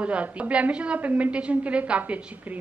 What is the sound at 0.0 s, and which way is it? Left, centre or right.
A woman's voice, right.